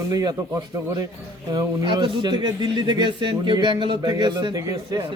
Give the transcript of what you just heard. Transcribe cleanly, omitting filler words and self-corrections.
জন্যই এত কষ্ট করে উনিও এত দূর থেকে, দিল্লি থেকে এসেছেন, কেউ ব্যাঙ্গালোর থেকে এসেছেন। থেকে এসছে।